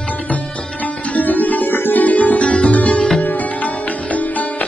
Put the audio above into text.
(no speech)